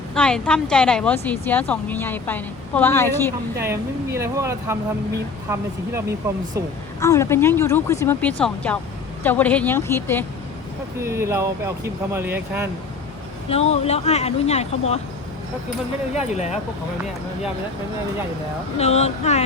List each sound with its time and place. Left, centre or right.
0.1 s speech: centre
3.6 s speech: centre
7.0 s speech: centre
11.0 s speech: centre
13.5 s speech: centre
18.8 s speech: centre